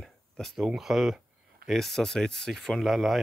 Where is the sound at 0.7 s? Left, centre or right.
Centre.